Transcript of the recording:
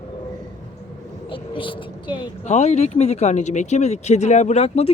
Ekmiştik ya ilk. Hayır, ekmedik anneciğim, ekemedik. Kediler bırakmadı.